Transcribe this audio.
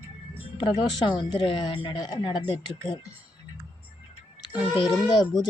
பிரதோஷம் வந்து நடந்துகிட்ருக்கு. அங்கே இருந்த பூஜை.